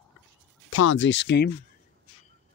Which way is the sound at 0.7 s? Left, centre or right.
Left.